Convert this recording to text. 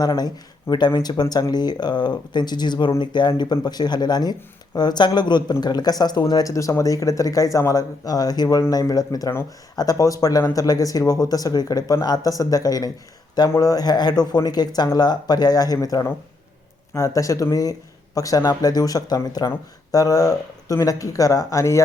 नाही. विटॅमिनची पण चांगली त्यांची झीज भरून निघते, अंडी पण पक्षी घालेला आणि चांगलं ग्रोथ पण करेल. कसं असतं, उन्हाळ्याच्या दिवसामध्ये इकडे तरी काहीच आम्हाला हिरवळ नाही मिळत मित्रांनो. आता पाऊस पडल्यानंतर लगेच हिरवं होतं सगळीकडे, पण आता सध्या काही नाही. त्यामुळं हायड्रोपोनिक एक चांगला पर्याय आहे मित्रांनो. तसे तुम्ही पक्ष्यांना आपल्या देऊ शकता मित्रांनो. तर तुम्ही नक्की करा आणि या.